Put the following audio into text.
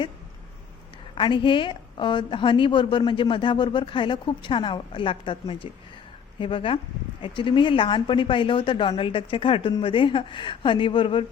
आणि हे हनीबरोबर म्हणजे मधाबरोबर खायला खूप छान लागतात. म्हणजे हे बघा, ॲक्च्युली मी हे लहानपणी पाहिलं होतं डॉनल्ड डकच्या कार्टूनमध्ये हनीबरोबर.